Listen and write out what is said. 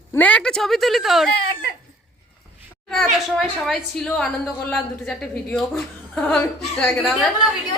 নে একটা ছবি তুলি তোর। এত সময় সবাই ছিল, আনন্দ করলাম, দুটো চারটে ভিডিও করলাম ইনস্টাগ্রামে।